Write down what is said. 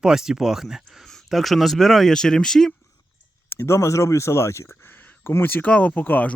Пасті пахне. Так що назбираю я черемші і вдома зроблю салатик. Кому цікаво, покажу.